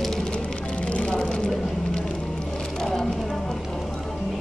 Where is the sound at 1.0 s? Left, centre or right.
Left.